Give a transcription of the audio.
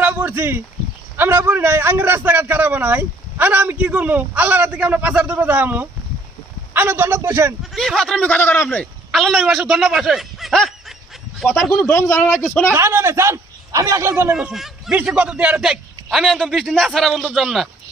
পড়ছি, আমরা পড়ি নাই, আঙ্গের রাস্তাঘাট খারাপ নাই। আনা আমি কি করবো? আল্লাহ থেকে আমরা পাচার দেবো যাবো। আনা দন্ডত বসেন। কি ফাতরামি কথা কেন আপনি? আল্লাহ নাই বাসে দন্ডা বাসে। হ্যাঁ, কথার কোনো ঢং জানা না কিছু না। না না না যান, আমি একলা দন্ডে বসুন। বৃষ্টি কত দিয়ে দেখ, আমি একদম বৃষ্টি না ছাড়া বন্ধ যাম না।